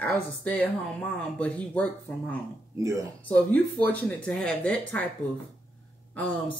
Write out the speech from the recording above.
I was a stay-at-home mom, but he worked from home. Yeah. So if you're fortunate to have that type of